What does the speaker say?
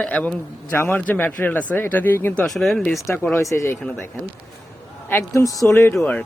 এবং জামার যে ম্যাটেরিয়াল আছে এটা দিয়ে কিন্তু আসলে লেসটা করা হয়েছে। যে এখানে দেখেন একদম সলিড ওয়ার্ক।